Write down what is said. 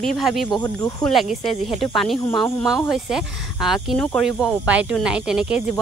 ভাবি বহুত দুখো লাগিছে, যিহেতু পানী সোমাও সোমাও হৈছে। কিনো কৰিব, উপায়তো নাই, তেনেকেই জীৱন।